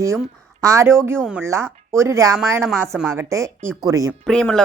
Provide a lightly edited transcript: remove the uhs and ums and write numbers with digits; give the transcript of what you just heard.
ആരോഗ്യവുമുള്ള ഒരു രാമായണ മാസമാകട്ടെ ഇക്കുറിയും. പ്രിയമുള്ള.